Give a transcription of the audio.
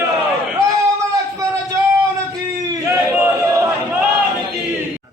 Rama Lakshmana Janaki.